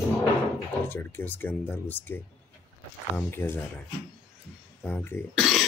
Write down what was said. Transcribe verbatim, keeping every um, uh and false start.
ऊपर चढ़ के उसके अंदर घुस के काम किया जा रहा है ताकि।